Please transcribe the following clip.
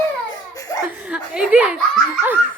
Ediz.